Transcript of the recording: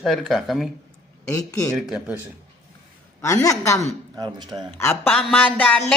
இருக்கா கம்மி? இருக்கு. இருக்கேன், பேசு. வணக்கம். ஆரம்பிச்சிட்டேன். அப்பா அம்மா.